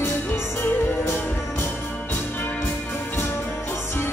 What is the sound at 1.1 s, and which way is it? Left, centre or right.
Music, left.